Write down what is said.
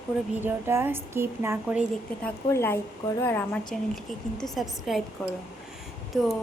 পুরো ভিডিওটা স্কিপ না করেই দেখতে থাকো, লাইক করো আর আমার চ্যানেলটিকে কিন্তু সাবস্ক্রাইব করো। তো।